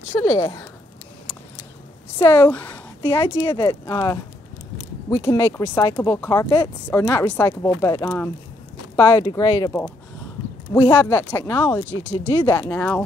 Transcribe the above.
Chile. So the idea that we can make recyclable carpets, or not recyclable, but biodegradable. We have that technology to do that now.